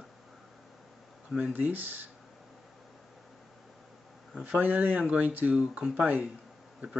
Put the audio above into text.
Comment this. And finally, I'm going to compile the